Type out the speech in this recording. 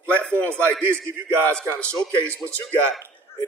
Platforms like this give you guys kind of showcase what you got. And